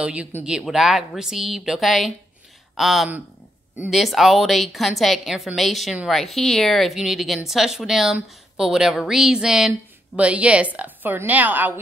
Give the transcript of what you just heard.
You can get what I received, okay? This all the contact information right here if you need to get in touch with them for whatever reason. But yes, for now, I